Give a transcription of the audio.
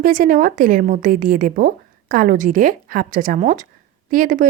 ভেজে নেওয়া তেলের মধ্যেই দিয়ে দেব কালো জিরে হাফ চা চামচ, দিয়ে দেবো।